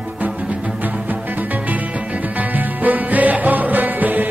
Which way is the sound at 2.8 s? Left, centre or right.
Right.